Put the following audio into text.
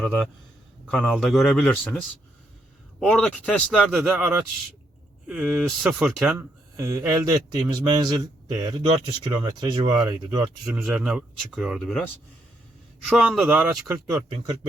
Da kanalda görebilirsiniz. Oradaki testlerde de araç sıfırken elde ettiğimiz menzil değeri 400 kilometre civarıydı. 400'ün üzerine çıkıyordu biraz. Şu anda da araç 44 bin, 45